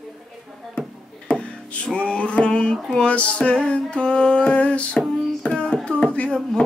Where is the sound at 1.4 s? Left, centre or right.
Left.